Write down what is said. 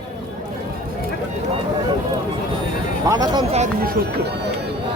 বাটা দাম চা দিছি 70।